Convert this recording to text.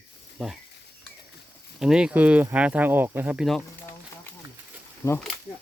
ไป อันนี้คือหาทางออกนะครับพี่น้อง เนาะ